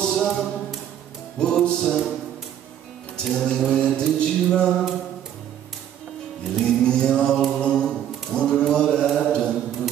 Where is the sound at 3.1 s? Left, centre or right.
Centre.